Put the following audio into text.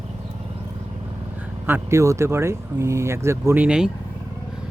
8টিও হতে পারে, আমি একজ্যাক্ট গণি নেই।